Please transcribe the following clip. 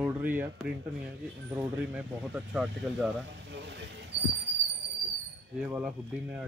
Embroidery है, print नहीं है जी, एम्ब्रॉयडरी में बहुत अच्छा आर्टिकल जा रहा है। ये वाला हुड्डी में।